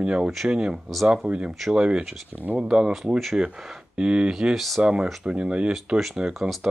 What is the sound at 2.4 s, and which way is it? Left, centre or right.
Speech, right.